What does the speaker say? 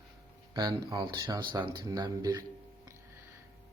Ben 6'şar santimden bir.